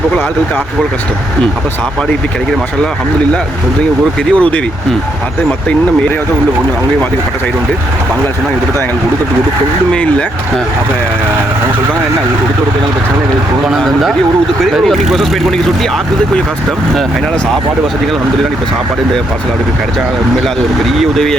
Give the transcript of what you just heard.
போகல ஆட்களுக்கு ஆக்க போல கஷ்டம். அப்போ சாப்பாடு இப்படி கிடைக்கிற மாஷல்லா அல்ஹம்துலில்லாஹ் சொல்றீங்க, ஒரு பெரிய ஒரு உதவி. அடுத்து மற்ற இன்னும் ஏரியா தான் உள்ள கொஞ்சம் அவங்களே பாதிக்கப்பட்ட சைடு உண்டு. அப்போ அங்கே சொன்னாங்க, இப்படி தான் எங்களுக்கு கொடுக்கறதுக்கு கொடுக்க ஒன்றுமே இல்லை. அப்போ அவங்க சொல்றாங்க, என்ன கொடுக்க கொடுக்கறதுனால பிரச்சனை இல்லை, எங்களுக்கு கொண்டாந்து தந்தா பெரிய ஒரு ப்ரோசஸ் போயிட்டு கொண்டு சுற்றி ஆக்குறது கொஞ்சம் கஷ்டம். அதனால சாப்பாடு வசதிகள் அல்ஹம்துலில்லாஹ் இப்போ சாப்பாடு இந்த பார்சல் அப்படி கிடைச்சா உண்மையில அது ஒரு பெரிய உதவி.